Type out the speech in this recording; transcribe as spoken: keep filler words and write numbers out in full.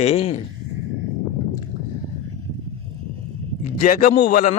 జగము వలన.